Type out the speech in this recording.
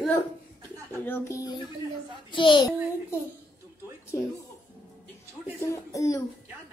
रोकी। चेस। इसमें उल्लू।